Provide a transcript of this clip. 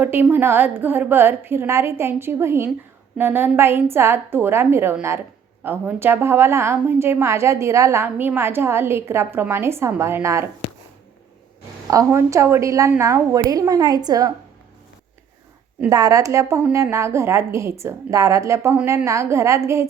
छोटी म्हणत घरभर फिरणारी त्यांची बहीण नणंदबाईंचा तोरा मिरवणार. अहोंच्या भावाला म्हणजे माझ्या दिराला मी माझ्या लेकराप्रमाणे सांभाळणार. अहोंच्या वडिलांना वडील म्हणायचं. दारातल्या पाहुण्यांना घरात घ्यायचं. दारातल्या पाहुण्यांना घरात घ्यायचं.